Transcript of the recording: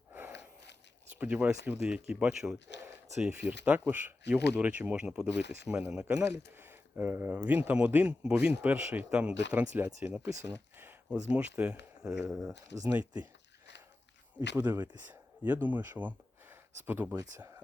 Сподіваюсь, люди, які бачили цей ефір, також. Його, до речі, можна подивитись в мене на каналі. Він там один, бо він перший, там, де трансляції написано. От зможете знайти і подивитись. Я думаю, що вам сподобається.